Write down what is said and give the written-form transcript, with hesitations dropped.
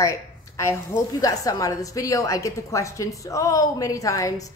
All right, I hope you got something out of this video. I get the question so many times.